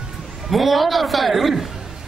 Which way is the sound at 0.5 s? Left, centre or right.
Centre.